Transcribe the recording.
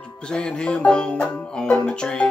Send him home on a train.